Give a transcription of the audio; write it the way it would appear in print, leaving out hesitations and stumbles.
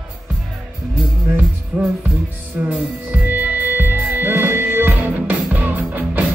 And it makes perfect sense. And we all.